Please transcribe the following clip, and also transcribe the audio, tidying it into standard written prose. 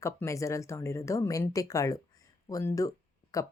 Cup ಮೆಜರಲ್ಲಿ ತೊಗೊಂಡಿರೋದು. ಮೆಂತ್ಯಕಾಳು 1 cup.